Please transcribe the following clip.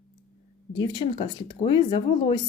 Дівчинка слідкує за волоссям.